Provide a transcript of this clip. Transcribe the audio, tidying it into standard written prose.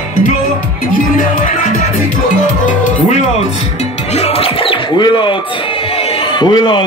No, you know when I dirty clothes. Wheel out. Wheel out. Wheel out.